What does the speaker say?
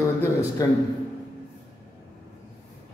வந்து வெஸ்டர்ன்.